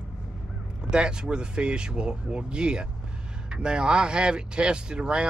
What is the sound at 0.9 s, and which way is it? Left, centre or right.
Speech, centre.